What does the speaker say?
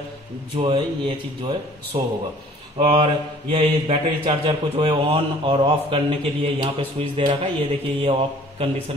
जो है ये चीज़ जो है शो होगा। और ये बैटरी चार्जर को जो है ऑन और ऑफ करने के लिए यहाँ पे स्विच दे रखा है। ये देखिए ये ऑफ कंडीशन।